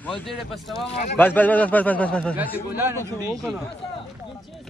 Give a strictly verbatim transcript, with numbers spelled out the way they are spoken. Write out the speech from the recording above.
بس بس بس بس بس بس بس بس.